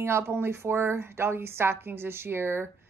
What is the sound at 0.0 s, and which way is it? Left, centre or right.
A woman's voice, centre.